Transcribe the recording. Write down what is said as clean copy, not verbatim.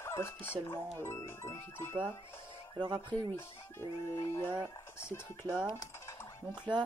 Pas spécialement, vous inquiétez pas. Alors après, oui, il y a ces trucs-là. Donc là,